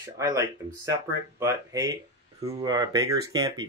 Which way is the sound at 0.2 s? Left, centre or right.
Centre.